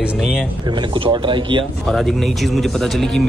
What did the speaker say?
नहीं है। फिर मैंने कुछ और ट्राई किया और आज एक नई चीज़ मुझे पता चली कि।